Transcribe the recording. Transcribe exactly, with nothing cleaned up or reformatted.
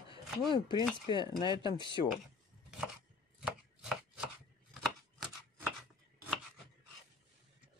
Ну и, в принципе, на этом все.